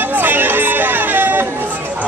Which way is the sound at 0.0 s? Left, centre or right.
Right.